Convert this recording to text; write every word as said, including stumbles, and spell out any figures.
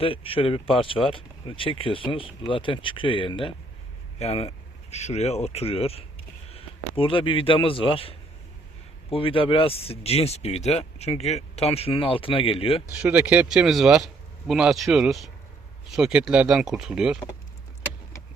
Şöyle bir parça var. Bunu çekiyorsunuz. Bu zaten çıkıyor yerinden. Yani şuraya oturuyor. Burada bir vidamız var. Bu vida biraz cins bir vida. Çünkü tam şunun altına geliyor. Şurada kelepçemiz var. Bunu açıyoruz. Soketlerden kurtuluyor.